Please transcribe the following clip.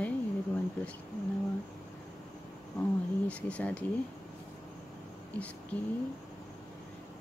है, ये देखो 1+ बना हुआ, और ये इसके साथ ये इसकी।